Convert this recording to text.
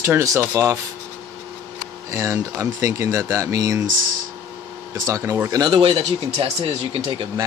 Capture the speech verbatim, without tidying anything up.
Turned itself off, and I'm thinking that that means it's not gonna work. Another way that you can test it is you can take a